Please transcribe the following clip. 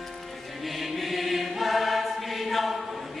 If you need me, let me know.